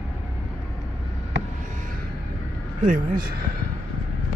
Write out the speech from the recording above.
Anyways.